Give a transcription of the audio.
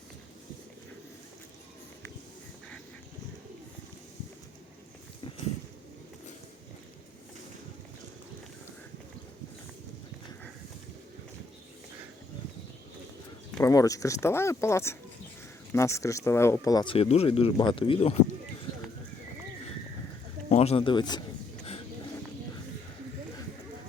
Праворуч Кришталевий палац. У нас з Кришталевого палацу є дуже і дуже багато відео. Можна дивитися.